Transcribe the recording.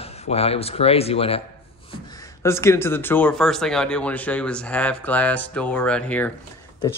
Wow, it was crazy what happened. Let's get into the tour. First thing I did want to show you was half glass door right here that